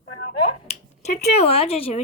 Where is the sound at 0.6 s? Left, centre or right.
Left.